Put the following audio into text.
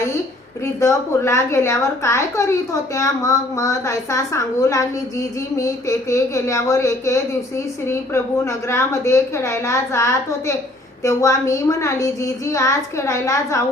रिद्धपूरला गेल्यावर काय करीत होत्या? मग मदालसा सांगू लागली, जीजी, मी तेथे गेल्यावर एके दिवशी श्री प्रभू नगरामध्ये खेळायला जात होते. तेव्हा मी म्हणाली, जीजी, आज खेळायला जाऊ.